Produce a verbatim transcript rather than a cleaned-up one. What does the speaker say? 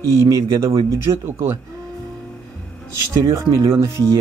И имеет годовой бюджет около четырёх миллионов евро.